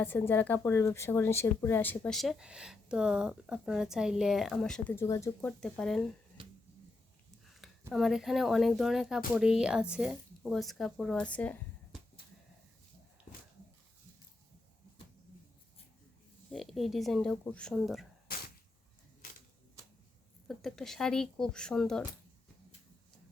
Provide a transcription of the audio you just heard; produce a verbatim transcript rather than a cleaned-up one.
আছেন, যারা কাপড়ের ব্যবসা করেন শেরপুরের আশেপাশে, তো আপনারা চাইলে আমার সাথে যোগাযোগ করতে পারেন। আমার এখানে অনেক ধরনের কাপড়ই আছে, গজ কাপড়ও আছে। এই ডিজাইনটাও খুব সুন্দর, প্রত্যেকটা শাড়ি খুব সুন্দর।